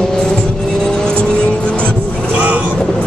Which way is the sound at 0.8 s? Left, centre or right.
Centre.